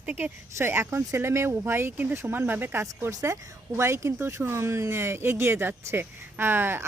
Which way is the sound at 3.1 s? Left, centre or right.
Right.